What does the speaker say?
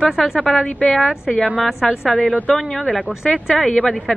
Otra salsa para dipear se llama salsa del otoño, de la cosecha, y lleva diferentes